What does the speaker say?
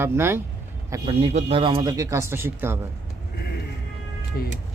লাভ নাই, একবার নিখুঁতভাবে আমাদেরকে কাজটা শিখতে হবে। ঠিক।